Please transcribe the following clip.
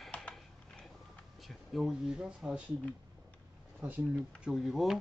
여기가 42, 46쪽이고.